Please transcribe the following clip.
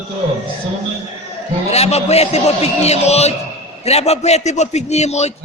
Суми. Треба бити, бо піднімуть. Треба бити, бо піднімуть.